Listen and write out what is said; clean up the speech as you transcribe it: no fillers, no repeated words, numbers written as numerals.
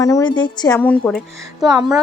মানে উনি দেখছে এমন করে। তো আমরা।